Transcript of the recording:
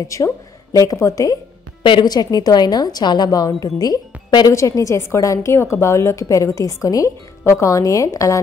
లేకపోతే పెరుగు చట్నీతో అయినా చాలా బాగుంటుంది. పెరుగు చట్నీ చేసుకోవడానికి ఒక బౌల్లోకి పెరుగు తీసుకొని ఒక ఆనియన్, అలా.